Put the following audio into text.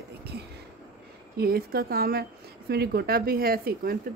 देखें ये इसका काम है, इसमें गोटा भी है, सीक्वेंस।